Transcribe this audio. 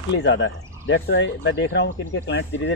के लिए ज़्यादा है। That's why मैं देख रहा हूँ कि इनके क्लाइंट्स धीरे धीरे।